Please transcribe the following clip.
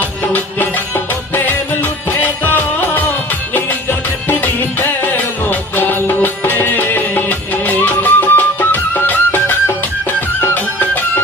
লুটে, ও প্রেম লুটে গো, নির্জনে পীড়িতের মজা লুটে।